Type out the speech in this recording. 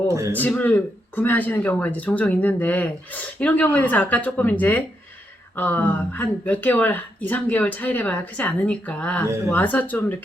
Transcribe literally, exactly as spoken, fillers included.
네. 집을 구매하시는 경우가 이제 종종 있는데 이런 경우에 대해서 아까 조금 음. 이제 어, 음. 한 몇 개월, 이, 삼 개월 차이래 봐야 크지 않으니까 네. 와서 좀 이렇게.